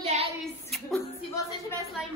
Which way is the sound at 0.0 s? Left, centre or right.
Right.